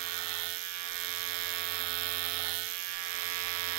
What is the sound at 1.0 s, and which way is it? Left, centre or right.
Electric toothbrush, right.